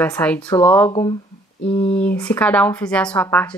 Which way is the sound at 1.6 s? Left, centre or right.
Left.